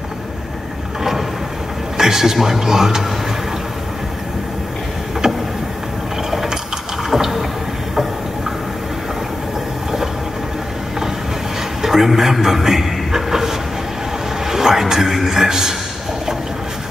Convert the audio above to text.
This is my blood. Remember me by doing this.